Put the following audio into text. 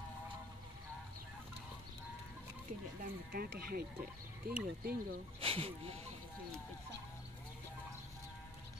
គេអ្នកដាំចការគេហែកចេះទាញយកទាញយក។ តិចសោះ។